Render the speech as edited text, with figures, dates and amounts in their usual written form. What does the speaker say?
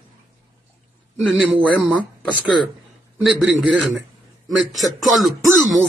Ne mu wɔyɛnma parce que ne birin gerexi nɛ, mais c'est toi le plus mauvais.